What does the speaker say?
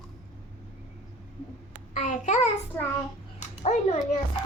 Arkadaşlar, oyun oynuyoruz.